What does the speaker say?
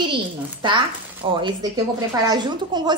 Tirinhos, tá? Ó, esse daqui eu vou preparar junto com vocês.